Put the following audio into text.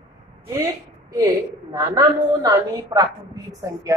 1 એ નાનામાં નાની પ્રાકૃતિક સંખ્યા.